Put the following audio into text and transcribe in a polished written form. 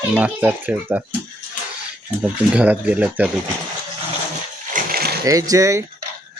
नाचतात, खेळतात. आता ते घरात गेल्या त्या दोघी. ए जय.